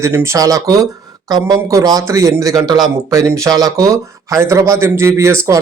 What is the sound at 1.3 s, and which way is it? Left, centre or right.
Speech, right.